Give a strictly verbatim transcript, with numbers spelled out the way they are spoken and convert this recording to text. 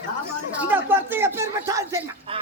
இந்த கொரத்தை எப்பேற்பட்டாலும் தெரியுமா?